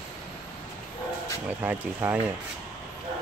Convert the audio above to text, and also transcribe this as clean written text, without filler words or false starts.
Máy Thái chữ Thái nha.